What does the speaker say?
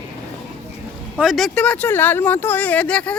ওই দেখতে পাচ্ছ লাল মতো ওই এ দেখা।